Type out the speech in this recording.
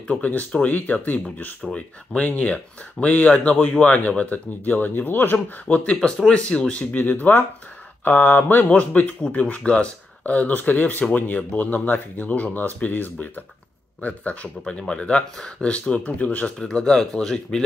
Только не строить, а ты будешь строить. Мы не. Мы одного юаня в это дело не вложим. Вот ты построй силу Сибири-2, а мы, может быть, купим газ. Но, скорее всего, нет, он нам нафиг не нужен, у нас переизбыток. Это так, чтобы вы понимали, да? Значит, Путину сейчас предлагают вложить миллиард.